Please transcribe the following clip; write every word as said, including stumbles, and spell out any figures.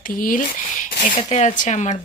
তিল, এটাতে আছে আমার।